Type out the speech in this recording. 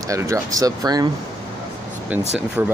Had to drop the subframe. It's been sitting for about